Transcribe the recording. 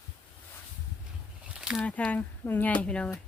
มาทางลุงใหญ่พี่น้องเอ้ย